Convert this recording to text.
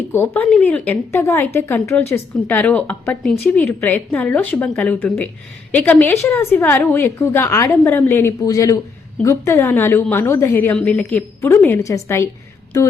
కోపాన్ని వీరు ఎంతగా అయితే కంట్రోల్ చేసుకుంటారో అప్పటి నుంచి వీరి ప్రయత్నాలలో శుభం కలుగుతుంది. ఇక మేషరాశి వారు ఎక్కువగా ఆడంబరం లేని పూజలు, గుప్తదానాలు, మనోధైర్యం వీళ్ళకి ఎప్పుడూ మేలు చేస్తాయి.